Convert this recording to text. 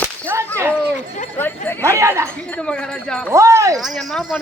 மரியாதை. மகாராஜா. ஓய். நான் என்ன பண்ண?